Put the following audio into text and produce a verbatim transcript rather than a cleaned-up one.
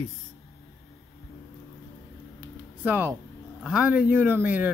So, one hundred newton meter.